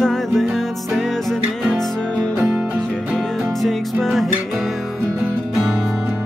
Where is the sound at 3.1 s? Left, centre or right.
Centre.